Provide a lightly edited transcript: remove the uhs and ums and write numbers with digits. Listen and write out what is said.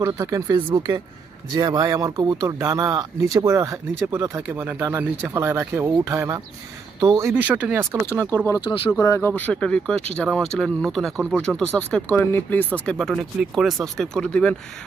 করে থাকেন ফেসবুকে যে ভাই আমার কবুতর ডানা নিচে পড়ে থাকে, মানে ডানা নিচে ফেলায় রাখে, ও উঠায় না। তো এই বিষয়টা নিয়ে আজকে আলোচনা করবো। আলোচনা শুরু করার আগে অবশ্যই একটা রিকোয়েস্ট, যারা আমার চ্যানেল নতুন এখন পর্যন্ত সাবস্ক্রাইব করেননি, প্লিজ সাবস্ক্রাইব বাটনে ক্লিক করে সাবস্ক্রাইব করে দিবেন।